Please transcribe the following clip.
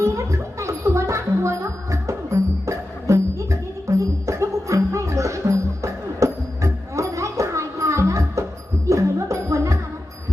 นะแต่งตัวน่ากลัวเนาะ นี่เดี๋ยวกูกัดแม่งเลย แล้วอย่านะ อย่าเห็นว่าเป็นหัวหน้านะ